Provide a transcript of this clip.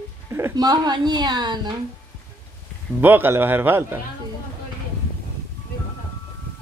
Más mañana. Boca le va a hacer falta. Sí.